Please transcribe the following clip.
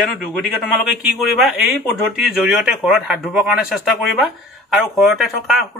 দিওঁ। গতিকে তোমালোকে কি কৰিবা, এই পদ্ধতিৰ জৰিয়তে ঘৰত হাত ধুবৰ কাৰণে চেষ্টা কৰিবা আৰু ঘৰতে থকা।